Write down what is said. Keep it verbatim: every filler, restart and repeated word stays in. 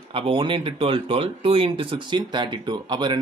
அப்போ one into twelve twelve, two into sixteen thirty two. அப்போ.